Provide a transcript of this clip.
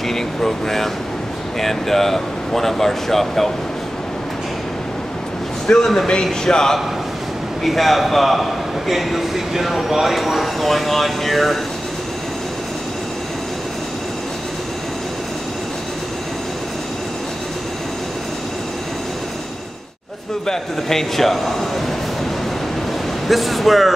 Machining program and one of our shop helpers. Still in the main shop, we have, again, you'll see general body work going on here. Let's move back to the paint shop. This is where